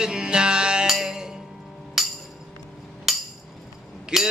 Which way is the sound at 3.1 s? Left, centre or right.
Centre.